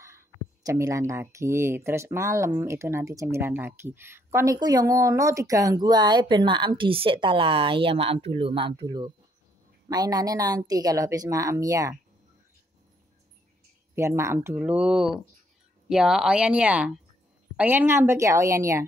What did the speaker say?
Cemilan lagi. Terus malam itu nanti cemilan lagi. Kon iku ya ngono diganggu ae, ben maem dhisik ta lah. Ya maem dulu, maem dulu. Mainannya nanti kalau habis maem ya. Biar maem dulu. Ya, Oyan ya. Oyan ngambek ya, Oyan ya.